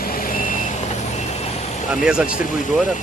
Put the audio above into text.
A mesa distribuidora.